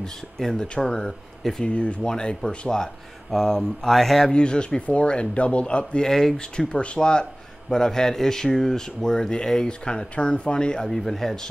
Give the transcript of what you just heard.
In the turner if you use one egg per slot. I have used this before and doubled up the eggs, 2 per slot, but I've had issues where the eggs kind of turn funny. I've even had